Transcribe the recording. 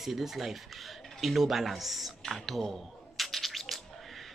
Say this life, e no balance at all.